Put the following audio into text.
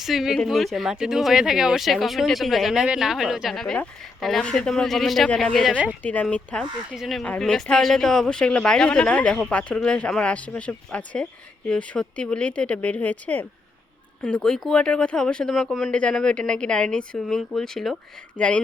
এটা নিচে মাটির নিচে হয়ে থাকে অবশ্যই কমেন্টে তোমরা জানাবে, না হলেও জানাবে। তাহলে অবশ্যই তোমরা কমেন্টে জানাবে এটা সত্যি না মিথ্যা। আর মিথ্যা হলে তো অবশ্যই এগুলো বাইরে হতো না। দেখো পাথরগুলো আমার আশেপাশে আছে, যে সত্যি বলেই তো এটা বের হয়েছে। কিন্তু ওই কুয়াটার কথা অবশ্যই তোমরা কমেন্টে জানাবে, এটা নাকি নারায়ণী সুইমিং পুল ছিল, জানি।